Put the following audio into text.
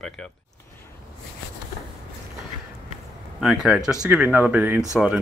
Back out. Okay, just to give you another bit of insight